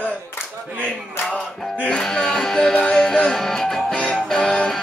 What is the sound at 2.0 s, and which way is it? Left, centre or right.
Music, centre.